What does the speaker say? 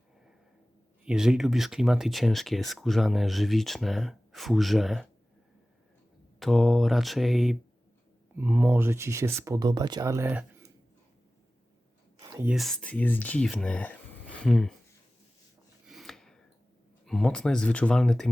Jeżeli lubisz klimaty ciężkie, skórzane, żywiczne, fougère, to raczej może Ci się spodobać, ale jest dziwny. Mocno jest wyczuwalny.